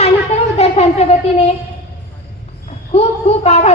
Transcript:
आणि सर्व विद्यार्थ्यांच्या वतीने खूप खूप आभार.